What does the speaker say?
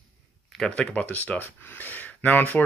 Got to think about this stuff. Now, unfortunately,